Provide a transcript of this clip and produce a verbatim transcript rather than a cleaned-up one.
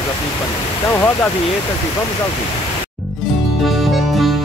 Aqui em Ipanema. Então roda a vinheta e vamos ao vídeo.